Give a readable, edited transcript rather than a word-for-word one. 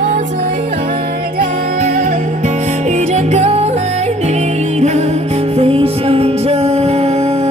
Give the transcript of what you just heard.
最爱的，遇见更爱你的飞翔者。